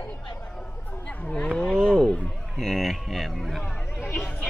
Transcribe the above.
โอ้ แห่แหน